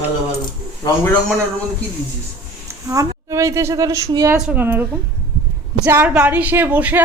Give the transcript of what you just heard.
ভালো ভালো রং বেরং মানে ওটার মধ্যে কি দিয়েছিস? আমি বাড়িতে এসে তাহলে শুয়ে আছো কেন এরকম? যার বাড়ি সে বসে।